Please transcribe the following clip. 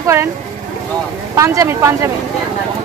করেন পাঞ্জাবি পাঞ্জাবি।